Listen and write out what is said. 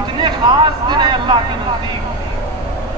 इतने खास दिन है अल्लाह के नज़दीक।